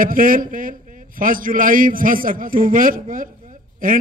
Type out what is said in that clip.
April, 1st July, 1st October and